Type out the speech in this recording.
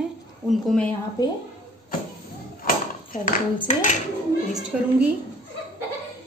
उनको मैं यहाँ पे फेविकोल से पेस्ट करूँगी।